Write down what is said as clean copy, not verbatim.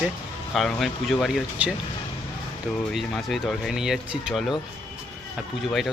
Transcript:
কারণ ওখানে পুজো বাড়ি হচ্ছে। তো এই যে মাসির বাড়ি তরকারি নিয়ে যাচ্ছি, চলো। আর পুজো বাড়িটা।